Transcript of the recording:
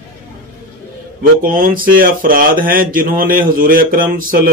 वो कौन से अफराद हैं जिन्होंने हुज़ूर अकरम।